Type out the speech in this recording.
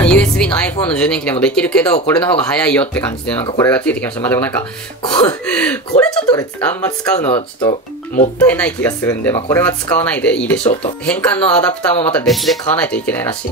USB の iPhone の充電器でもできるけど、これの方が早いよって感じで、なんかこれがついてきました。まあでもなんか、これちょっと俺あんま使うのちょっともったいない気がするんで、まあこれは使わないでいいでしょうと。変換のアダプターもまた別で買わないといけないらしい。